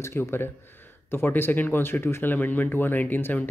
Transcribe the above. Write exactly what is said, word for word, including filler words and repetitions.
के ऊपर है। तो forty second constitutional amendment हुआ नाइनटीन सेवेंटी।